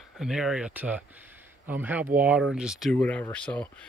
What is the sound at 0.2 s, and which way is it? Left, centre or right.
Speech, centre.